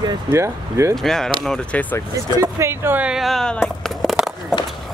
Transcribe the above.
Good. Yeah? Good? Yeah, I don't know what it tastes like. It's toothpaste or like.